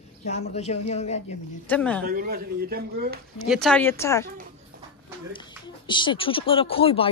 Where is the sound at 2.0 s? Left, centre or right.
Right.